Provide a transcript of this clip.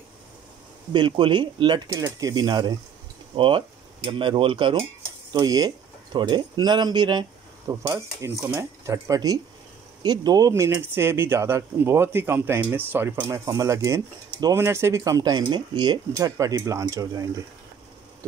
बिल्कुल ही लटके लटके भी ना रहें और जब मैं रोल करूं तो ये थोड़े नरम भी रहें। तो फर्स्ट इनको मैं झटपट ही, ये 2 मिनट से भी ज़्यादा, बहुत ही कम टाइम में, sorry for my fumble again, 2 minute से भी कम टाइम में ये झटपट ही ब्लांच हो जाएंगे। तो।